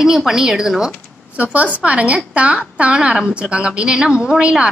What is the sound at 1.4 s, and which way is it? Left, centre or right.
A woman's voice, right.